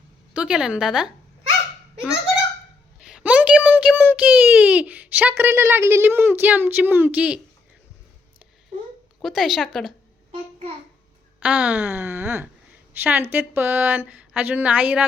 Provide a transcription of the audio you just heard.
तू केला ना दादा? मुंकी मुंकी मुंकी, शाकरेला लागलेली मुंकी, आमची मुंकी. कुठं आहे शाकड? आ शांतेत पण अजून आई.